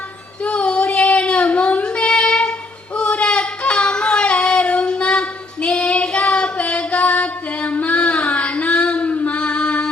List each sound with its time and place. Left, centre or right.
0.4 s female singing: centre